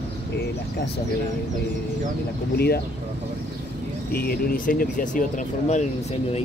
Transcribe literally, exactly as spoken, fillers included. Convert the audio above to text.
Eh, las casas de, de, de la comunidad, y en un incendio que se ha sido transformado en un incendio de